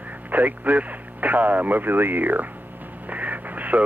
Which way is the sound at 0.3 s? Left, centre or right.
Right.